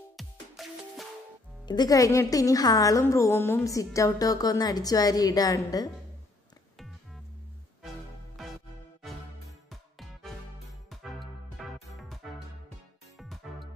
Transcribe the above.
ഇത് കഴിഞ്ഞിട്ട് ഇനി ഹാളും റൂമും സിറ്റ് ഔട്ടും ഒക്കെ ഒന്ന് അടിച്ചു വാരി ഇടാണ്ട്.